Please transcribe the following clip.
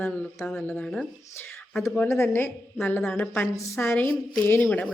നിർത്താൻ നല്ലതാണ്. അതുപോലെ തന്നെ നല്ലതാണ് പഞ്ചസാരയും തേനും കൂടെ.